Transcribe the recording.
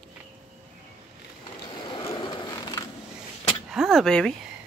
Hello, baby.